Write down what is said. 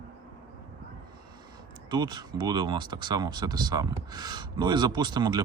Тут буде у нас так само все те саме. Ну і запустимо для